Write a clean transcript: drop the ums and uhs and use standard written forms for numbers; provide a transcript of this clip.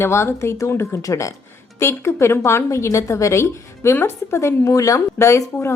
இனவாதத்தை தூண்டுகின்றனர். தெற்கு பெரும்பான்மை இனத்தவரை விமர்சிப்பதன் மூலம் டயஸ்போரா.